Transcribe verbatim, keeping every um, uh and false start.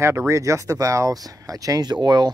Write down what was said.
I had to readjust the valves. I changed the oil.